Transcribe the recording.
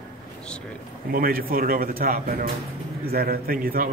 It's great. And what made you float it over the top? I know, is that a thing you thought